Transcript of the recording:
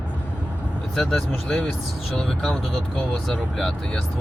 І це дасть можливість чоловікам додатково заробляти. Я